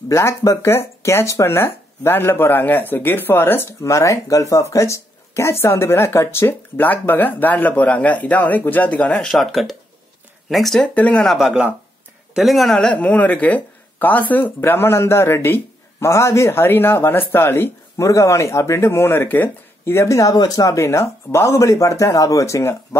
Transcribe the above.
Black பக்கை catch பண்ண வேன்ல போறாங்க. So Gir forest, marine, Gulf of Kutch, catch தான் வந்து பார்த்தீங்கன்னா கட்ச், பிளாக் பக்கை வேன்ல போறாங்க. இதான் வந்து குஜராத்துக்கான ஷார்ட்கட். நெக்ஸ்ட் தெலுங்கானா பார்க்கலாம். தெலுங்கானால 3 இருக்கு. காசு பிரம்மனந்தா ரெட்டி, மகாவீர் ஹரினா வனஸ்தாலி, முருகவாணி அப்படின்ட்டு 3 இருக்கு. இது எப்படி ஞாபகம் வச்சலாம் அப்படின்னா பாகுபலி படத்தை ஞாபகம் வச்சுங்க.